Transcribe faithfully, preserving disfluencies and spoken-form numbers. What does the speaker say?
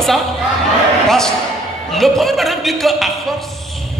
Ça, Pastor, le prophète Branham dit qu'à force.